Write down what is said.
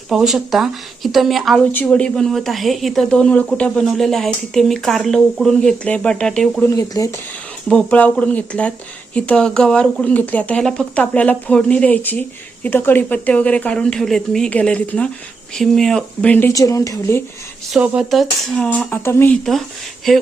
पाहू शकता, इथं मी आळूची वडी बनवत आहे. इथं दोन वळकुट्या बनवलेल्या आहेत. इथे मी कारलं उकडून घेतले, बटाटे उकडून घेतलेत, भोपळा उकडून घेतलात, इथं गवार उकडून घेतली. आता ह्याला फक्त आपल्याला फोडणी द्यायची. इथं कढीपत्ते वगैरे काढून ठेवलेत मी गॅलरीतनं. ही मी भेंडी चिरून ठेवली. सोबतच आता मी इथं हे.